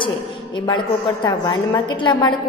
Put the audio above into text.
છે એ બાળકો કરતાં વાનમાં કેટલા બાળકો?